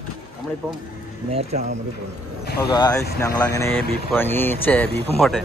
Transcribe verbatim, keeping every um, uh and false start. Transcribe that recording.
നമ്മളിപ്പം നേർച്ച വാങ്ങാൻ വേണ്ടി പോകുന്നു. ഓ ഗായ്സ്, ഞങ്ങളങ്ങനെ ബീഫ് വാങ്ങി. ചേ ബീഫും പോട്ടെ.